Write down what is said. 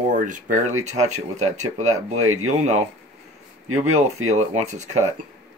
Or just barely touch it with that tip of that blade. You'll know. You'll be able to feel it once it's cut.